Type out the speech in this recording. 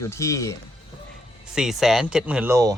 อยู่ที่ 470,000 โล